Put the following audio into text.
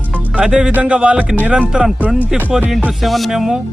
అదేవిధంగా వాళ్ళకి నిరంతరం 24x7 మేము.